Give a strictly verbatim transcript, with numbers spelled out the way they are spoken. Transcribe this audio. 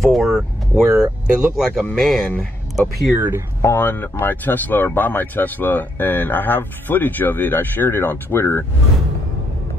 Four, where it looked like a man appeared on my Tesla or by my Tesla, and I have footage of it. I shared it on Twitter.